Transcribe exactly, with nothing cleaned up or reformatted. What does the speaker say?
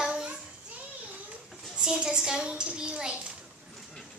Santa's going to be late.